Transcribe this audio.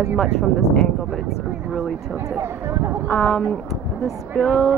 As much from this angle, but it's really tilted. This build.